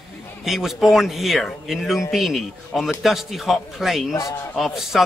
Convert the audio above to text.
He was born here in Lumbini on the dusty hot plains of